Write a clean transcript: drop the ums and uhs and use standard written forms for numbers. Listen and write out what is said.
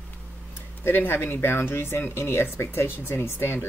They didn't have any boundaries and any expectations, any standards.